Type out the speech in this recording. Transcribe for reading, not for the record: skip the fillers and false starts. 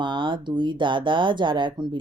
মা, দুই দাদা যারা এখন।